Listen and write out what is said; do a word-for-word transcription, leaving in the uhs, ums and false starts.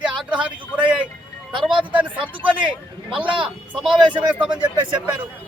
ఆగ్రహానికి గురయ్యాయి. తర్వాత దాన్ని సర్దుకొని మళ్ళా సమావేశం వేస్తామని చెప్పేసి చెప్పారు.